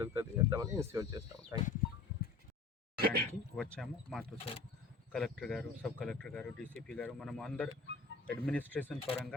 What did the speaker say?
జరుగుతుంది. అట్లా మనం ఇన్ష్యూర్ చేస్తాం. Thank you. వచ్చాము. మాతో సార్ కలెక్టర్ గారు, సబ్ కలెక్టర్ గారు, డీసీపీ గారు, మనం అందరు అడ్మినిస్ట్రేషన్ పరంగా.